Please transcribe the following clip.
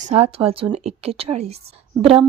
7:41.